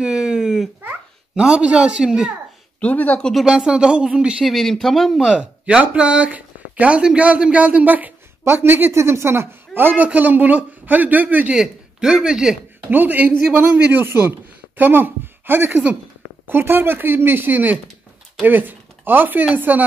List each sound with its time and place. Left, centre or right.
0.0 s a sound: centre
1.3 s speech: centre
2.8 s speech: left
3.4 s speech: centre
4.5 s speech: centre
5.3 s a man's voice: centre; by 8.9 s right
8.9 s speech: right
10.1 s a man's voice: right
11.5 s speech: centre
12.9 s a man's voice: right
13.7 s a man's voice: right